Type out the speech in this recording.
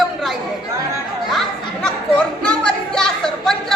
राहिले हा? ना कोर्टावर त्या सरपंच.